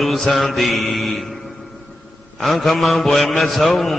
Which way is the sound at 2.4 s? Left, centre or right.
Centre.